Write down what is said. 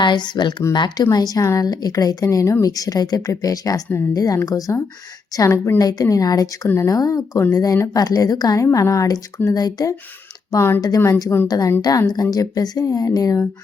Guys, welcome back to my channel. ఇక్కడైతే నేను mixture అయితే ప్రిపేర్ చేస్తున్నానండి. దానికోసం శనగపిండి అయితే నేను ఆడించుకున్నాను. కొన్నిదైనా పర్లేదు, కానీ మనం ఆడించుకున్నదైతే బాగుంటుంది, మంచిగా ఉంటుంది అంటే అందుకని చెప్పేసి నేను.